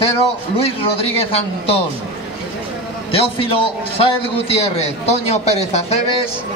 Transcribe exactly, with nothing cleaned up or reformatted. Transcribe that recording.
Cero, Luis Rodríguez Antón, Teófilo Sáez Gutiérrez, Toño Pérez Aceves.